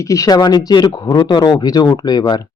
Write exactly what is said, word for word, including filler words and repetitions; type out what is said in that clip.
চিকিৎসা বাণিজ্যের ঘোরতর অভিযোগ উঠল এবার।